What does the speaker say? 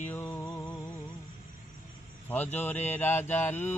ফজরের আজান।